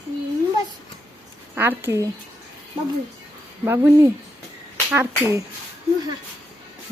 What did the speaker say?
আর কি? বাবু। বাবুনি। আর কি?